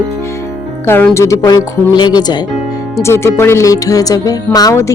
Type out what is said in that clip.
কারণ যদি পরে ঘুম লেগে যায়, যেতে পরে লেট হয়ে যাবে। মা।